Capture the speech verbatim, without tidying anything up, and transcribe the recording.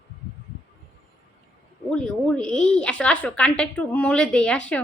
উলি উলি, এই আসো আসো, কানটা একটু মলে দেই, আসো।